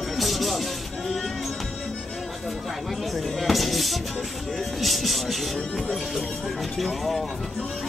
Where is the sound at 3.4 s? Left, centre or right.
Centre.